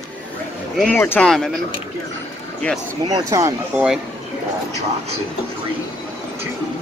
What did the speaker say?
One more time, and then... Yes, one more time, boy. Ball drops in 3, 2.